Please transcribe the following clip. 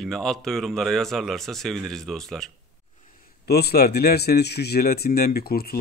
Mi? Altta yorumlara yazarlarsa seviniriz dostlar. Dostlar, dilerseniz şu jelatinden bir kurtulalım.